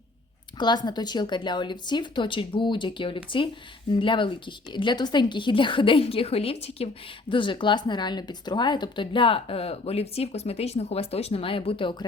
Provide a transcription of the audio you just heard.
Класна точилка для олівців, точить будь-які олівці для великих, для товстеньких і для худеньких олівчиків. Дуже класно, реально підстругає. Тобто для олівців косметичних у вас точно має бути окрема.